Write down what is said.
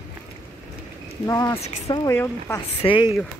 Nossa, que sou eu no passeio.